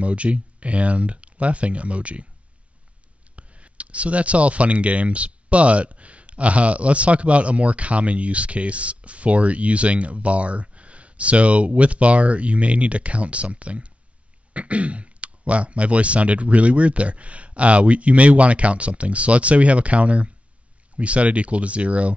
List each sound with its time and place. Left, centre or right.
0.0 s speech: right
3.3 s speech: right